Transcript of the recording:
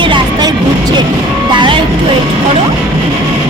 রাস্তায় ঘুরছে, দাঁড়া একটু ওয়েট করো।